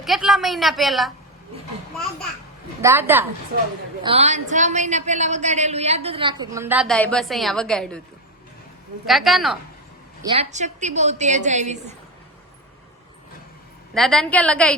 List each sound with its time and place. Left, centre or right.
0.0 s a woman's voice: centre
2.8 s a woman's voice: centre
4.0 s a woman's voice: centre
9.0 s a woman's voice: centre
10.2 s a woman's voice: centre
13.9 s a woman's voice: centre